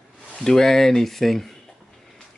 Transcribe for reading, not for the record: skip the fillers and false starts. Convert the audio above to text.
Do anything.